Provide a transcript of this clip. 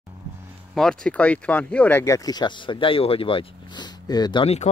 Marcika itt van. Jó reggelt, kisasszony, de jó, hogy vagy. Danika.